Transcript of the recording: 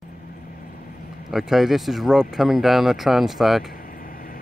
Okay, this is Rob coming down a Transfag.